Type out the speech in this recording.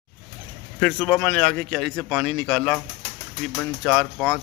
फिर सुबह मैंने आके क्यारी से पानी निकाला, तकरीबन 4-5।